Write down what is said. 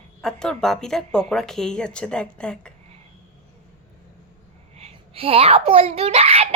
আর তোর বাপি দেখ পকোড়া খেয়েই যাচ্ছে, দেখ দেখ। হ্যাঁ বন্ধুরা।